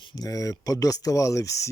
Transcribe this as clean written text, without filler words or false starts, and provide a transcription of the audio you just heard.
Подоставали всі.